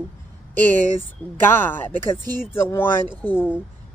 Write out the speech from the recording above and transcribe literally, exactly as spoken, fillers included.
Is God, because he's the one who